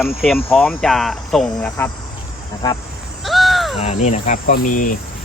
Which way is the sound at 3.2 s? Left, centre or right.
Centre.